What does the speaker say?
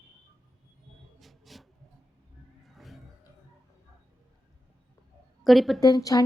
कढीपत्त्याने छान.